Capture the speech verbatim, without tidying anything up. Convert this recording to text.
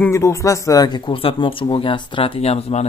Bugungi, do'stlar, sizlarga ko'rsatmoqchi bo'lgan strategiyamiz mana.